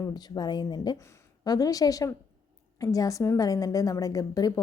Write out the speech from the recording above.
വിളിച്ച് പറയുന്നുണ്ട്. അതിനുശേഷം ജാസ്മിൻ പറയുന്നുണ്ട് നമ്മുടെ ഗബ്രി.